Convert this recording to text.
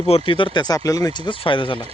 वरती, तर त्याचा आपल्याला निश्चितच फायदा झाला.